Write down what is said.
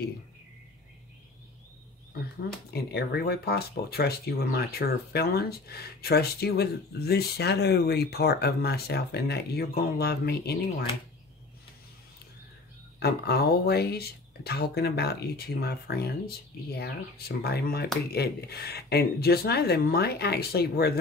You. In every way possible. Trust you with my true feelings. Trust you with the shadowy part of myself, and that you're going to love me anyway. I'm always talking about you to my friends. Yeah, somebody might be, and just know they might actually, where